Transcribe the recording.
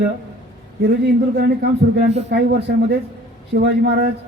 हिरोजी इंदुलकरांनी काम सुरू केल्यानंतर काही वर्षांमध्येच शिवाजी महाराज.